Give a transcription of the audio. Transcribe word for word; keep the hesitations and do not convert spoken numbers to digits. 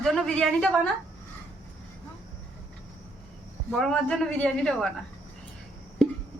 জন্য বিরিয়ানিটা বানা, বড় মার জন্য বিরিয়ানিটা বানা।